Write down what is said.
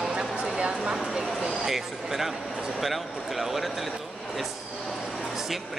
Una posibilidad más de Eso esperamos porque la obra de Teletón es siempre.